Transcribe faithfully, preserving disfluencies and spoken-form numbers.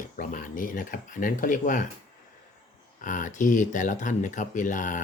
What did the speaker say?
ประมาณนี้นะครับ อันนั้นเขาเรียกว่า ที่แต่ละท่านนะครับเวลา